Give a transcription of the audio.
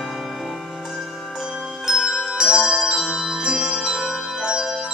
(no speech)